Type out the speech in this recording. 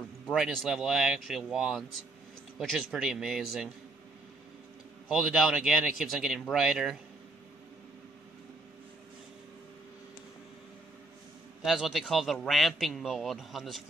Brightness level I actually want, which is pretty amazing. Hold it down again, it keeps on getting brighter. That's what they call the ramping mode on this.